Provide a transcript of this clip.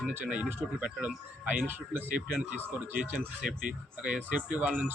చిన్న చిన్న ఇన్స్టిట్యూట్లు పెట్టడం, ఆ ఇన్స్టిట్యూట్లో సేఫ్టీ అని తీసుకోరు. జిహెచ్ఎంసీ సేఫ్టీ, అలాగే సేఫ్టీ వాళ్ళ నుంచి.